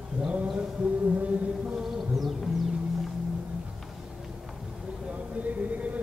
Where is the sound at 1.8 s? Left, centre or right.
Centre.